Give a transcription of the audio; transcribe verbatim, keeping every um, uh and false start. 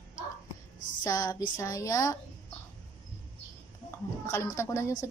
Sa Bisaya, nakalimutan ko na yung sa